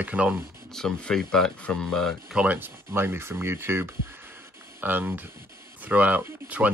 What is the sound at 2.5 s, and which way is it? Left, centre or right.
Speech, right.